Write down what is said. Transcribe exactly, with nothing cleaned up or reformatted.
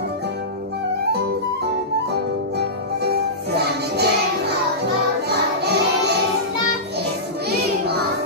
Sometemos los laureles, que subimos.